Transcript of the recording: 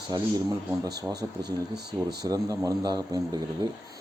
சளி, இருமல் போன்ற சுவாச பிரச்சனைகளுக்கு ஒரு சிறந்த மருந்தாக பயன்படுகிறது.